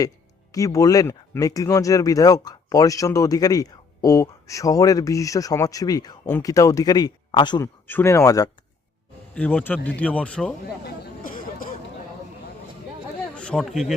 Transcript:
কি বললেন মেখলিগঞ্জের বিধায়ক পরেশচন্দ্র অধিকারী ও শহরের বিশিষ্ট সমাজসেবী অঙ্কিতা অধিকারী, আসুন শুনে নেওয়া যাক। এই বছর দ্বিতীয় বর্ষ শর্ট ক্রিকেট।